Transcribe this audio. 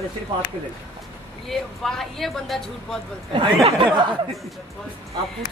सिर्फ आपके लिए। ये वाह, ये बंदा झूठ बहुत बोलता है। आप।